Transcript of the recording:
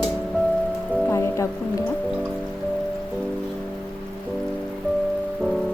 पाणी टाकून घ्या.